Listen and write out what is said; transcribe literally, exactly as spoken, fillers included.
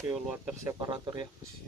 Fuel water separator ya.